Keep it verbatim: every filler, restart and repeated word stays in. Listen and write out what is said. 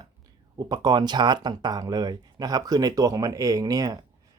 อุปกรณ์ชาร์จต่างๆเลยนะครับ คือในตัวของมันเองเนี่ย